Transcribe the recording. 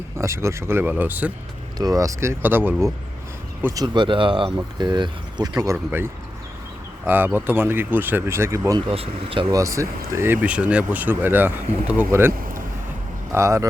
আশা করি সকলে ভালো আছেন। তো আজকে কথা বলবো, প্রচুর ভাইরা আমাকে প্রশ্ন করেন ভাই, বর্তমানে কি কুরসা বিষয় কি বন্ধ আছে নাকি চালু আছে? তো এই বিষয় নিয়ে প্রচুর ভাইরা মন্তব্য করেন। আর